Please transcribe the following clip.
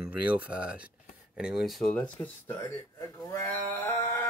Real fast. Anyway, so let's get started.